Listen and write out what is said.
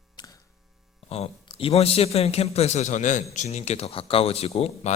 이번 CFM 캠프에서 저는 주님께 더 가까워지고